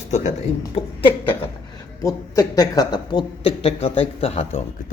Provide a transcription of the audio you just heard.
খাতা, এই প্রত্যেকটা খাতায় কিন্তু হাতে অঙ্কিত।